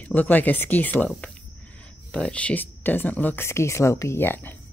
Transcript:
Look like a ski slope, but she doesn't look ski slopey yet.